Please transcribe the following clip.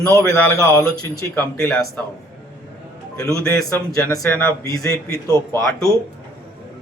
ఎన్నో విధాలుగా ఆలోచించి కమిటీలు వేస్తాం. తెలుగుదేశం, జనసేన, బీజేపీతో పాటు.